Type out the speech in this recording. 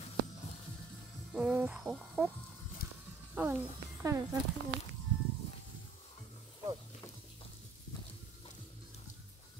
Oho.